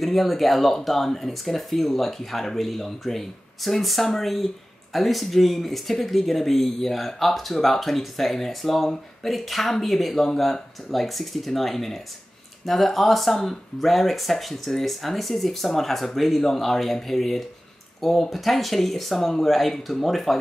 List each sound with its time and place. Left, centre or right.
0.0 s speech: centre